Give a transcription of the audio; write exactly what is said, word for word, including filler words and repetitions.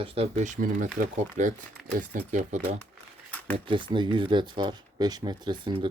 Arkadaşlar, beş milimetre koplet esnek yapıda. Metresinde yüz led var. beş metresinde.